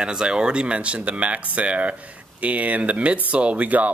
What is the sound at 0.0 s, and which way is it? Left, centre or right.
Speech, centre.